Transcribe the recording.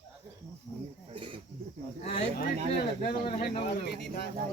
Hybrid છે એટલે દર વર્ષે નવું નવું.